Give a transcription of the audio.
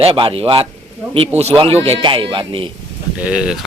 และบาดนี้วัดมีปู่สวงอยู่ใกล้ๆบาดนี้เด้อคร